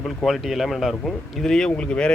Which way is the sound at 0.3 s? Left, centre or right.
Centre.